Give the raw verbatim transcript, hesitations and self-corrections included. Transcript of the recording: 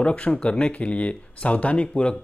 संरक्षण करने के लिए सावधानीपूर्वक।